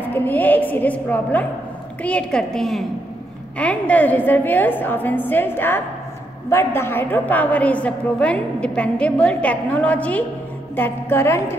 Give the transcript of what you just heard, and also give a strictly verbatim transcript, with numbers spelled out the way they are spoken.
के लिए एक serious problem create करते हैं। And the reservoirs often silt up, but the hydro power is a proven, dependable technology that current.